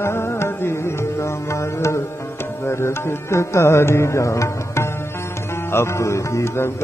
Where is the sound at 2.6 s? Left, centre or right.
Left.